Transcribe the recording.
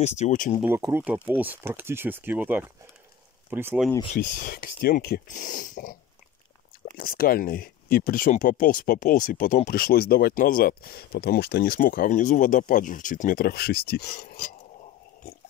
Месте очень было круто, полз практически вот так, прислонившись к стенке скальной. И причем пополз, пополз, и потом пришлось давать назад, потому что не смог. А внизу водопад журчит метрах в 6.